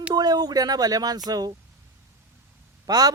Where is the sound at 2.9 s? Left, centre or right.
Right.